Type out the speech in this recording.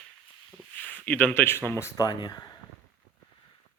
В ідентичному стані.